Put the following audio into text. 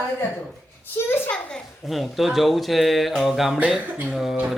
શિવશંકર. હું તો જવું છે ગામડે.